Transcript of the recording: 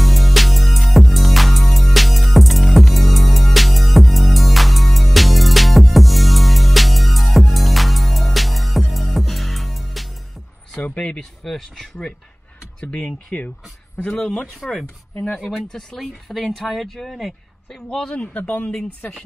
So baby's first trip to B&Q was a little much for him, in that he went to sleep for the entire journey. So it wasn't the bonding session.